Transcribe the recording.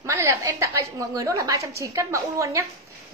Mã này là em tặng lại mọi người nốt là 390 cắt mẫu luôn nhá.